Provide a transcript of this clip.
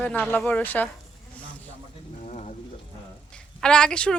আল্লাহ ভরসা। আর আগে শুরু।